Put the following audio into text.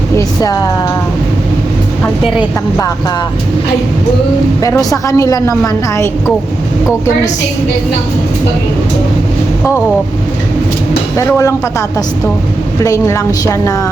Is kalderetang baka. Ay, boom. Pero sa kanila naman ay cooking. Pero same din ng pagluluto. Oo. Pero walang patatas to. Plain lang siya na.